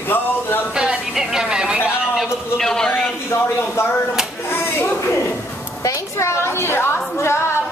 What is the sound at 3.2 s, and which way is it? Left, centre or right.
Speech, left.